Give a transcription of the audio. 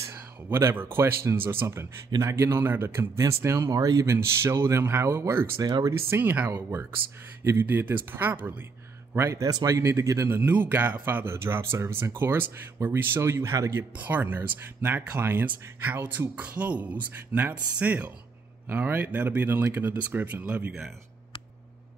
whatever questions or something. You're not getting on there to convince them or even show them how it works. They already seen how it works if you did this properly, right? That's why you need to get in the new Godfather of Drop Servicing course, where we show you how to get partners, not clients, how to close, not sell. All right, that'll be the link in the description. Love you guys.